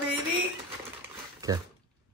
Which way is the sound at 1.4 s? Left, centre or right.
Centre.